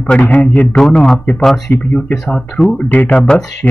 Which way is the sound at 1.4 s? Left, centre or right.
Centre.